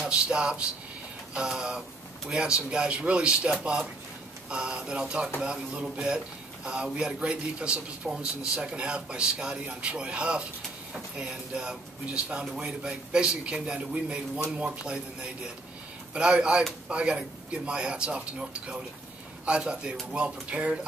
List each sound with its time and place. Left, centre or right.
0.0 s speech: centre
16.1 s speech: centre